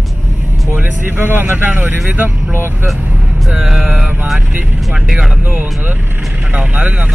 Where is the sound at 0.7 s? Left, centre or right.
Right.